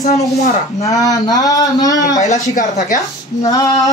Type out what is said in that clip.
इंसानों को मारा? ना ना ना। ये पहला शिकार था क्या? ना।